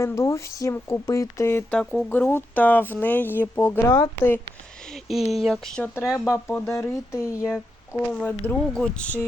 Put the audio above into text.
Рекомендую всім купити таку гру та в неї пограти. І якщо треба, подарити якому другу чи.